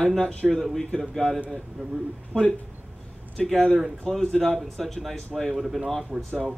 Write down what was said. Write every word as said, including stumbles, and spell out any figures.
I'm not sure that we could have got it, put it together and closed it up in such a nice way. It would have been awkward. So.